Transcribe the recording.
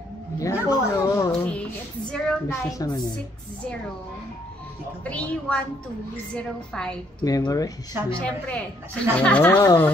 Yeah, oo. Okay, it's 0960 312 05. Memorize. Siyempre. Oo.